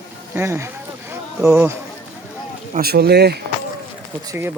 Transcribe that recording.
হ্যাঁ, তো আসলে হচ্ছে গিয়ে।